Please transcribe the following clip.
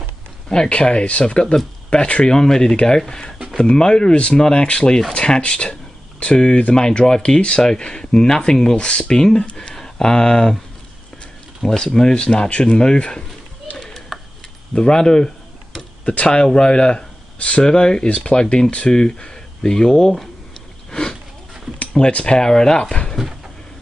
Okay, so I've got the battery on, ready to go. The motor is not actually attached to the main drive gear, so nothing will spin unless it moves. No, it shouldn't move. The rudder, the tail rotor servo is plugged into the yaw. Let's power it up.